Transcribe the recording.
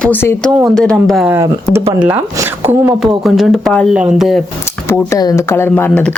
சேர்த்தும் வந்து நம்ம இது பண்ணலாம். குங்குமப்பூ கொஞ்சோண்டு பாலில் வந்து போட்டு அது வந்து கலர் மாறினதுக்கு.